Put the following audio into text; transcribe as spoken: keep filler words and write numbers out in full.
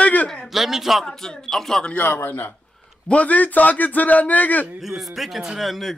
Nigga? Let me talk to. I'm talking to y'all right now. Was he talking to that nigga? He was speaking to that nigga.